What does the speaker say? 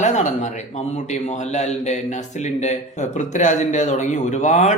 നടന്മാരുടെ, മമ്മൂട്ടി, മോഹൻലാലിന്റെ, നസ്ലിന്റെ, പൃഥ്വിരാജിന്റെ തുടങ്ങി ഒരുപാട്